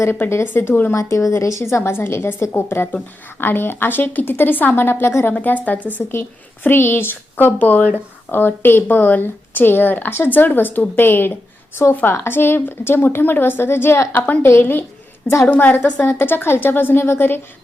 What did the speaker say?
वगैरे पडलेले असते, धूळ माती वगैरे अशी जमा झालेली असते कोपऱ्यातून. आणि असे कितीतरी सामान आपल्या घरामध्ये असतात, जसं की fridge, cupboard, table, chair, अशा जड वस्तू, बेड, सोफा, असे जे मोठे मोठे वस्तू असतात, जे आपण डेली झाडू मारत असताना त्याच्या खालच्या बाजूने वगैरे.